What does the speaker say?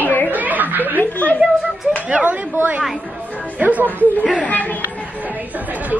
Here. The only boy. It was up to here.